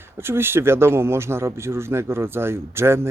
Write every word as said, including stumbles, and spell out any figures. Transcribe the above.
Oczywiście wiadomo, można robić różnego rodzaju dżemy.